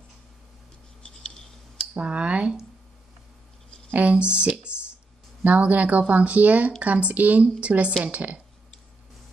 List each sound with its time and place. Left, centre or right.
1.0 s writing: centre
2.0 s speech: right
3.9 s speech: right
4.7 s a sound: right
5.4 s a woman's voice: right